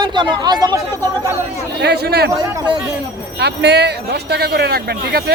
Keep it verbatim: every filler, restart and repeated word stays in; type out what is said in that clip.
কেন আজ আমার সাথে করবে, কাল এই শুনেন, আপনি দশ টাকা করে রাখবেন, ঠিক আছে?